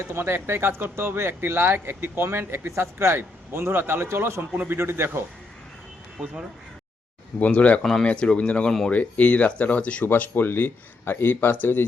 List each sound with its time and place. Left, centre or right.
0.0 s speech: right
6.1 s speech: centre
7.3 s speech: centre
7.8 s speech: centre; by 11.9 s left